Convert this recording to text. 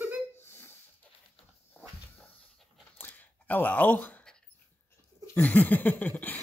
Hello.